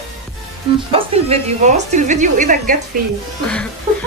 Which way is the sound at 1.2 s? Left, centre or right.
Right.